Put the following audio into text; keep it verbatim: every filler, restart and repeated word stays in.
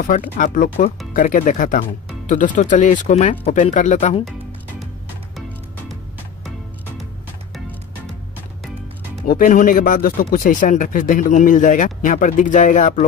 फटाफट आप लोग को करके दिखाता हूँ। तो दोस्तों चलिए इसको मैं ओपन कर लेता हूँ। ओपन होने के बाद दोस्तों कुछ ऐसा इंटरफेस देखने को मिल जाएगा। यहाँ पर दिख जाएगा आप लोग।